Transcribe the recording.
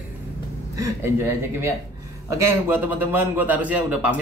Enjoy aja Kim ya. Oke, buat teman-teman, gue Tarus ya udah pamit.